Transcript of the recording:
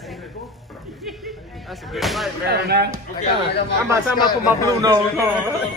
That's a good fight, man. I'm about to put my blue nose on.